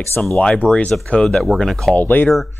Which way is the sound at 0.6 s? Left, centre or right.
Centre.